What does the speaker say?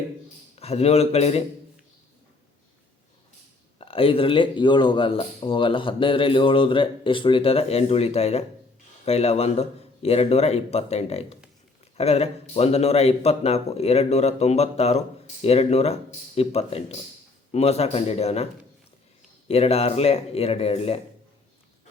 17 ಕಳೀರಿ. ಐದರಲ್ಲಿ ಏಳು ಹೋಗಲ್ಲ, ಹೋಗಲ್ಲ. 15ರಲ್ಲಿ ಏಳು ಹೋದರೆ ಎಷ್ಟು ಉಳಿತದೆ? ಎಂಟು ಉಳಿತಾ ಇದೆ. ಕೈಲ ಒಂದು, 228 ಆಯಿತು. ಹಾಗಾದರೆ 124, 296, 228. ಮಸ ಕಂಡುಹಿಡಿಯೋಣ. ಎರಡು ಆರಲೆ, ಎರಡು ಎರಡಲೆ.